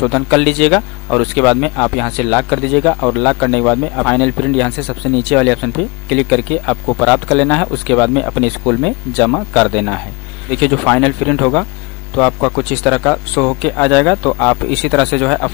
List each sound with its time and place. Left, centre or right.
0.0 s speech: centre